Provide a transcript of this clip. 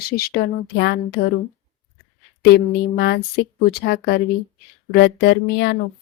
વશિષ્ઠનું ધ્યાન ધરવું. તેમની માનસિક પૂજા કરવી. વ્રત દરમિયાન.